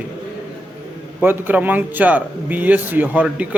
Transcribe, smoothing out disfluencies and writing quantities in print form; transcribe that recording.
पद क्रमांक 4, BSc.